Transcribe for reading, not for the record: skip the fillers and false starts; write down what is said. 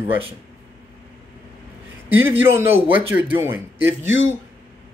Russian. Even if you don't know what you're doing, if you